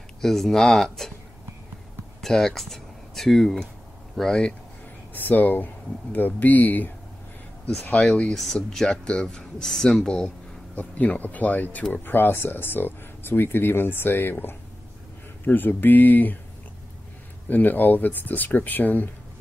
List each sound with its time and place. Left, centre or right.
0.2 s speech: centre
2.2 s speech: centre
5.1 s speech: left
7.6 s speech: centre
10.7 s speech: left
17.5 s speech: left